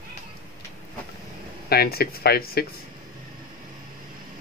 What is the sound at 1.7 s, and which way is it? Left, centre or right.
Speech, left.